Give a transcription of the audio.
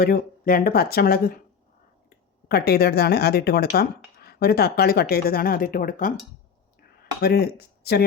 ഒരു 2 പച്ചമുളക് കട്ട് ചെയ്തെടുത്താണ്, അതിട്ട് കൊടുക്കാം. ഒരു തക്കാളി കട്ട് ചെയ്തതാണ്, അതിട്ട് കൊടുക്കാം. ഒരു ചെറിയ